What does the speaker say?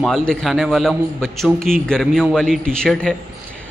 माल दिखाने वाला हूँ। बच्चों की गर्मियों वाली टी शर्ट है।